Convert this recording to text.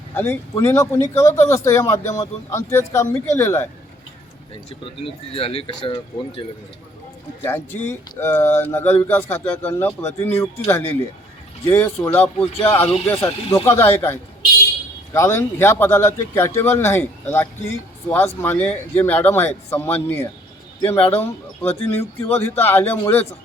आणि कुणी ना कुणी करतच असतं या माध्यमातून आणि तेच काम मी केलेलं आहे. त्यांची प्रतिनियुक्ती झाली, कशा कोण केलं म्हणजे? त्यांची नगरविकास खात्याकडनं प्रतिनियुक्ती झालेली आहे, जे सोलापूरच्या आरोग्यासाठी धोकादायक आहे, कारण ह्या पदाला ते कॅटेबल नाही. राखी सुहास माने जे मॅडम आहेत सन्माननीय, ते मॅडम प्रतिनियुक्तीवर इथं आल्यामुळेच.